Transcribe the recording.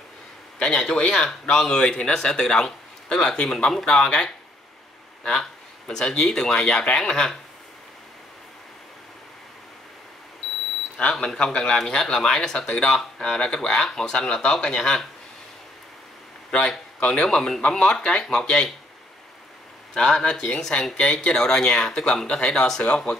Cả nhà chú ý ha, đo người thì nó sẽ tự động, tức là khi mình bấm nút đo cái đó, mình sẽ dí từ ngoài vào trán nè ha. Đó, mình không cần làm gì hết là máy nó sẽ tự đo ra kết quả. Màu xanh là tốt cả nhà ha. Rồi, còn nếu mà mình bấm mode cái 1 giây đó, nó chuyển sang cái chế độ đo nhà, tức là mình có thể đo sữa hoặc.